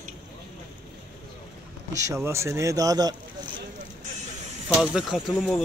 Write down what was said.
İnşallah seneye daha da fazla katılım olur.